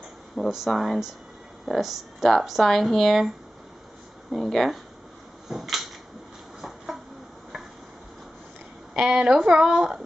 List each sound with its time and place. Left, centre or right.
0.5 s speech: centre
4.3 s speech: centre
5.5 s a sound: centre
8.9 s speech: centre